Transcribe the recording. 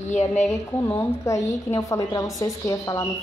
E é mega econômico aí, que nem eu falei pra vocês que eu ia falar no